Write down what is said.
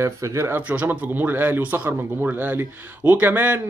في غير قفشه، وشمت في جمهور الأهلي وسخر من جمهور الأهلي، وكمان.